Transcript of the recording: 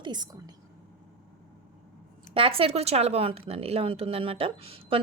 తీసుకోండి. Back side కూడా చాలా బాగుంటుందండి. ఇలా ఉంటుందన్నమాట.